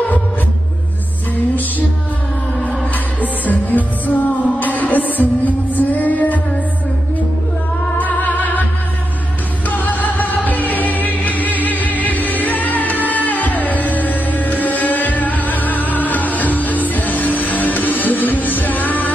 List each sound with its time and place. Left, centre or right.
3.2 s music: left
8.0 s music: left
9.7 s music: left